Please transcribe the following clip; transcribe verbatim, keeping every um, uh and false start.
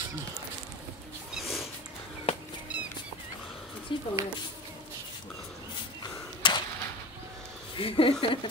Super.